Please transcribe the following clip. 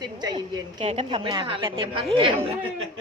แกก็ทำงานของแกเต็มที่เลยนะ